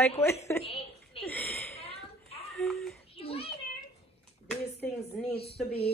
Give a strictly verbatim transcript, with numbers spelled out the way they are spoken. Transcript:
Like what? These things needs to be.